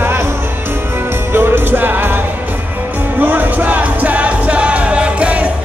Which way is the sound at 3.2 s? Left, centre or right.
Right.